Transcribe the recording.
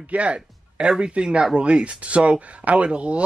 Forget everything that released. So I would